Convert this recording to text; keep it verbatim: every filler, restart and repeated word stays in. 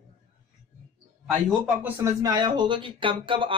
I hope आपको समझ में आया होगा कि कब कब।